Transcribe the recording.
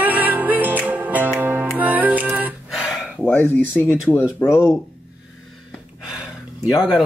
Why is he singing to us, bro? Y'all gotta